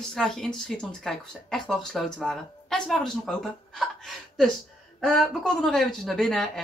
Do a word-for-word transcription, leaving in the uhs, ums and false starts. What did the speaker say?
Straatje in te schieten om te kijken of ze echt wel gesloten waren. En ze waren dus nog open. Dus uh, we konden nog eventjes naar binnen.